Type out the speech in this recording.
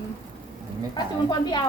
ไม่ขาย ป้าจูนคนพี่เอา